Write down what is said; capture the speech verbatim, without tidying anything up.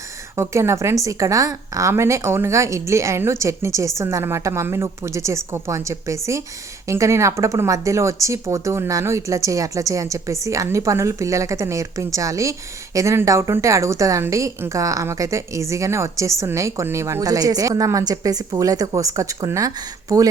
ఓకేనా ఫ్రెండ్స్, ఇక్కడ ఆమెనే ఓన్గా ఇడ్లీ అండ్ చట్నీ చేస్తుందన్నమాట. మమ్మీ నువ్వు పూజ చేసుకోపో అని చెప్పేసి. ఇంకా నేను అప్పుడప్పుడు మధ్యలో వచ్చి పోతూ ఉన్నాను, ఇట్లా చేయి అట్లా చేయి అని చెప్పేసి. అన్ని పనులు పిల్లలకైతే నేర్పించాలి. ఏదైనా డౌట్ ఉంటే అడుగుతుందండి. ఇంకా ఆమెకైతే ఈజీగానే వచ్చేస్తున్నాయి కొన్ని వంటలు అయితే. చేసుకుందాం అని చెప్పేసి పూలైతే కోసుకొచ్చుకున్నా. పూలు.